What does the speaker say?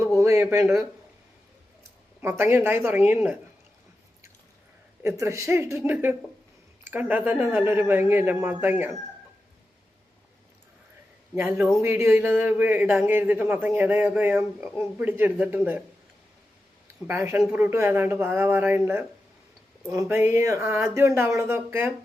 പോന്ന് കഴിയുമ്പോണ്ട് മത്തങ്ങ ഉണ്ടായി തുടങ്ങിയിട്ടുണ്ട്. എത്ര ഇഷ്ടമായിട്ടുണ്ട്, കണ്ടാൽ തന്നെ നല്ലൊരു ഭംഗിയല്ലേ മത്തങ്ങ. ഞാൻ ലോങ് വീഡിയോയിലത് ഇടാൻ കരുതിയിട്ട് മത്തങ്ങയുടെയൊക്കെ ഞാൻ പിടിച്ചെടുത്തിട്ടുണ്ട്. പാഷൻ ഫ്രൂട്ടും ഏതാണ്ട് പാകാവാറായിട്ടുണ്ട്. അപ്പം ഈ ആദ്യം ഉണ്ടാവണതൊക്കെ.